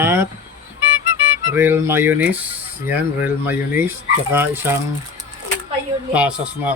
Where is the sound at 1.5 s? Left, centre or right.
Centre.